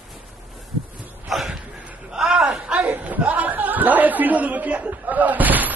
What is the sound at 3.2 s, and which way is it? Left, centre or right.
Chuckle, right.